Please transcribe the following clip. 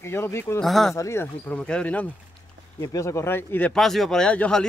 Que yo lo vi cuando en la salida, pero me quedé orinando. Y empiezo a correr. Y de paso iba para allá, yo salí.